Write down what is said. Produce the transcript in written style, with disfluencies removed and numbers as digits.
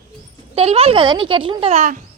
తెలియాలి కదా నీకు ఎట్లుంటుందా?